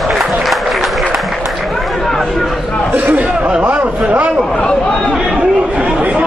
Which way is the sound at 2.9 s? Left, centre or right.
Right.